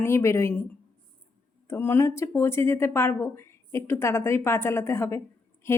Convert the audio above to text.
নিয়ে বেরোইনি। তো মনে হচ্ছে পৌঁছে যেতে পারবো, একটু তাড়াতাড়ি পা চালাতে হবে।